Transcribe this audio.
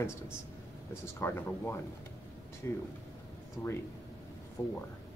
Instance, this is card number 1, 2, 3, 4.